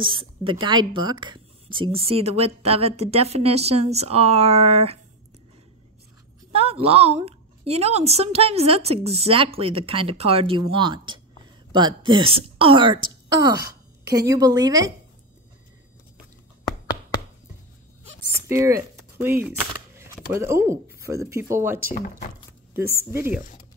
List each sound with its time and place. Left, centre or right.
0.0 s speech: right
6.5 s speech: right
13.6 s a sound: right
14.1 s a woman's voice: centre
18.5 s speech: centre
22.8 s a woman's voice: centre